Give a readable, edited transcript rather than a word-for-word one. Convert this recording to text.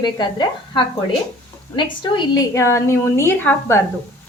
ಬೇಕಾದರೆ ಹಾಕ್ಕೊಳ್ಳಿ. ನೆಕ್ಸ್ಟು ಇಲ್ಲಿ ನೀವು ನೀರು ಹಾಕಬಾರ್ದು.